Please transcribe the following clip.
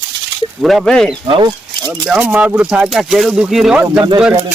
ભૂરાભાઈ. હવ. હવે બે માર બધું થાચા કેડું દુખી રહ્યો જબ્બર.